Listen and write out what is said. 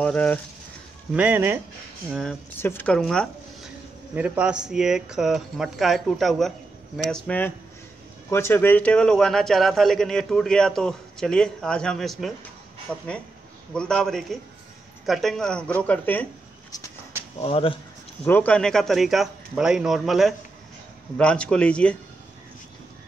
और मैं इन्हें शिफ्ट करूँगा। मेरे पास ये एक मटका है टूटा हुआ, मैं इसमें कुछ वेजिटेबल उगाना चाह रहा था लेकिन ये टूट गया। तो चलिए आज हम इसमें अपने गुलदावरी की कटिंग ग्रो करते हैं। और ग्रो करने का तरीका बड़ा ही नॉर्मल है। ब्रांच को लीजिए।